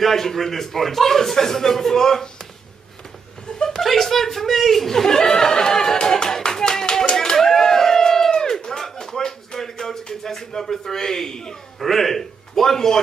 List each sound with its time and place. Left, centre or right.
0.0 s a man's voice: centre
3.7 s speech: centre
5.0 s chatter: left
5.9 s clapping: left
7.3 s a sound: centre
11.8 s a man's voice: centre